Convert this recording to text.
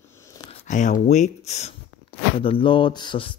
I awaked, for the Lord sustained.